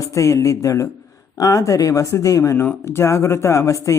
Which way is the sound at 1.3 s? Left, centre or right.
Left.